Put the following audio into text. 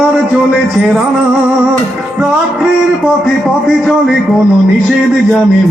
চলেছে রানার, রাত্রির পথে পথে চলে, কোনো নিষেধ জানে।